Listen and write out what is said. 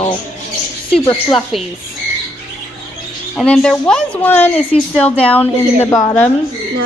Super fluffies. And then there was one. Is he still down in the bottom?